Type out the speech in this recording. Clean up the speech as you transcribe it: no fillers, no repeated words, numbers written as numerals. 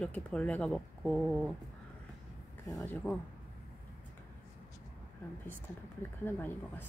이렇게 벌레가 먹고 그래가지고 그런 비슷한 파프리카는 많이 먹었어요.